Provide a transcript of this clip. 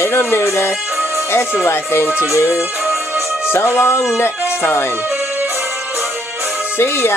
Little Newta, it's the right thing to do. So long next time. See ya.